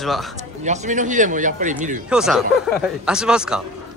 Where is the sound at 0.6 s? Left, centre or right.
Right.